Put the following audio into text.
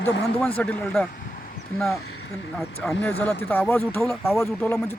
बांधवांसाठी लढला, त्यांना त्यांना अन्याय झाला तिथं आवाज उठवला. आवाज उठवला म्हणजे.